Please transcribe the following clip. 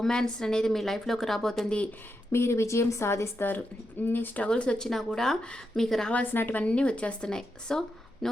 Romance అనేది మీ లైఫ్లోకి రాబోతుంది. మీరు విజయం సాధిస్తారు. ఎన్ని స్ట్రగుల్స్ వచ్చినా కూడా మీకు రావాల్సినటువన్నీ వచ్చేస్తున్నాయి. సో.